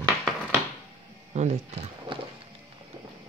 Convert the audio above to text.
¿Dónde está?